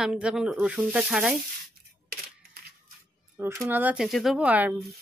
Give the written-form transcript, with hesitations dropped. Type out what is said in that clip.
আমি যখন রসুনটা ছাড়াই, রসুন আদা চেঁচে দেবো আর।